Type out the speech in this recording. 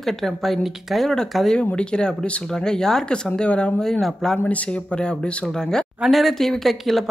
கட்டுறேன்ப்பா, இன்னைக்கு கையோட கதையே முடிக்கிறேன் அப்படின்னு சொல்கிறாங்க. யாருக்கு சந்தேகம் வராம மாதிரி நான் பிளான் பண்ணி செய்ய போகிறேன் அப்படின்னு சொல்கிறாங்க. அந்நேரம் தீவிக்கா கீழே.